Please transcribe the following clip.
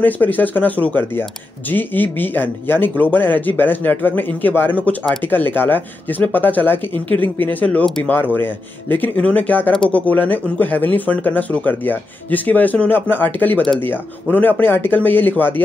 इस पर रिसर्च करना शुरू कर दिया। GEBN यानी global energy balance network ने इनके बारे में कुछ आर्टिकल निकाला जिसमें पता चला कि इनकी ड्रिंक पीने से लोग बीमार हो रहे हैं। लेकिन इन्होंने क्या करा, कोका कोला ने उनको हेवनली फंड करना शुरू कर दिया, जिसकी वजह से उन्होंने अपना आर्टिकल ही बदल दिया। उन्होंने अपने आर्टिकल में ये लिखवा दिया।